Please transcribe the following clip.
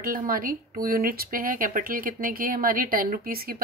हमारी 2 यूनिट्स पे है। कैपिटल कितने की है हमारी? 10 रुपीज़ की।